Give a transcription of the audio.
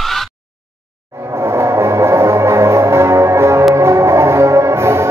(no speech)